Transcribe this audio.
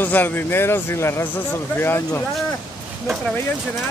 Los sardineros y la raza surfeando. Nuestra bella Ensenada.